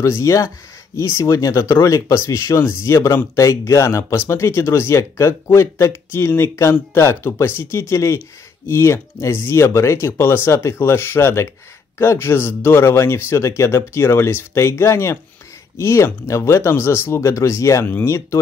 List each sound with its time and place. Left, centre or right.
0.0 s speech: left